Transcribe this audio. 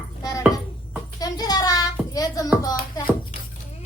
తేరా, చెంచా తేరా, ఏ జన్మకో.